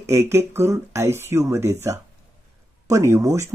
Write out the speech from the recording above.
एक एक करून ICU मध्ये जा, पण इमोशनल.